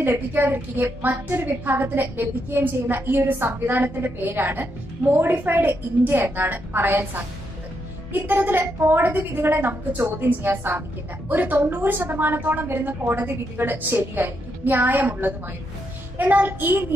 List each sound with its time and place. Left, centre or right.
0.0 s a woman's voice: right